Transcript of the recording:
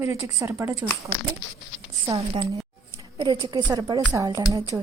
మీ రుచికి సరిపడా చూసుకోండి సాల్ట్ అనేది. రుచికి సరిపడా సాల్ట్ అనేది.